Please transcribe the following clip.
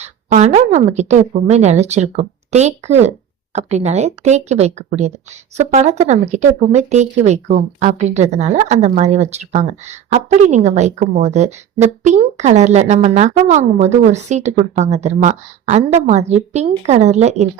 பணம் நம்ம கிட்ட எப்பவுமே நிலைச்சிருக்கும். தேக்கு அப்படின்னாலே தேக்கி வைக்கக்கூடியது. ஸோ பணத்தை நம்ம கிட்ட எப்பவுமே தேக்கி வைக்கும் அப்படின்றதுனால அந்த மாதிரி வச்சிருப்பாங்க. அப்படி நீங்க வைக்கும் போது இந்த பிங்க் கலர்ல நம்ம நகை வாங்கும் போது ஒரு சீட்டு கொடுப்பாங்க தெரியுமா, அந்த மாதிரி பிங்க் கலர்ல இருக்க.